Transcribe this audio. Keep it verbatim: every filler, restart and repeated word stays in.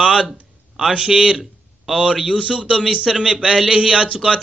गाद, आशेर और यूसुफ तो मिस्र में पहले ही आ चुका।